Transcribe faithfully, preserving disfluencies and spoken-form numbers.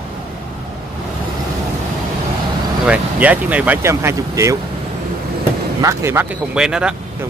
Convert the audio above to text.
Các bạn, giá chiếc này bảy trăm hai mươi triệu. Mắc thì mắc cái thùng ben đó đó.